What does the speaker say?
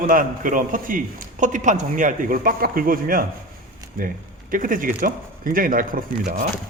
그런 퍼티판 정리할 때 이걸 빡빡 긁어주면 네, 깨끗해지겠죠? 굉장히 날카롭습니다.